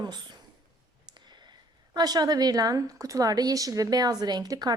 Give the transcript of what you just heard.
Aşağıda verilen kutularda yeşil ve beyaz renkli kart.